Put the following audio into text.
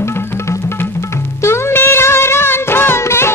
तू मेरा रांझा मैं।